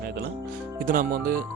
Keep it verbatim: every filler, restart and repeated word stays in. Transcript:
இதில் இது நம்ம வந்து.